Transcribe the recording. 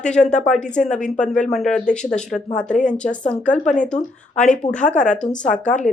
भारतीय जनता पार्टीचे नवीन पनवेल मंडळ अध्यक्ष दशरथ म्हात्रे यांच्या संकल्पनेतून आणि पुढाकारातून साकारलेला.